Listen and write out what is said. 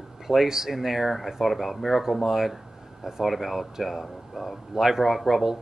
Place in there. I thought about Miracle Mud. I thought about Live Rock Rubble.